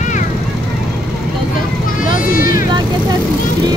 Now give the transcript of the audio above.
Entonces, los invito a que se suscriban.